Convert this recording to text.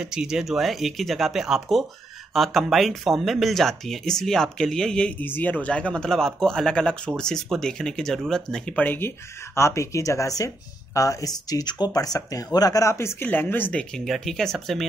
चीज़ें जो है एक ही जगह पे आपको कंबाइंड फॉर्म में मिल जाती हैं, इसलिए आपके लिए ये ईजियर हो जाएगा। मतलब आपको अलग अलग सोर्सेज को देखने की ज़रूरत नहीं पड़ेगी, आप एक ही जगह से इस चीज़ को पढ़ सकते हैं। और अगर आप इसकी लैंग्वेज देखेंगे, ठीक है, सबसे मेन।